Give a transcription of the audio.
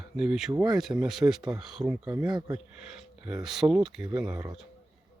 Не відчувається, м'ясиста хрумка м'якоть, солодкий виноград.